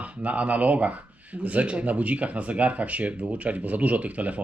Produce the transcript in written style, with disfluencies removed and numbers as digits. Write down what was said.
Na analogach, na budzikach, na zegarkach się wyuczać, bo za dużo tych telefonów.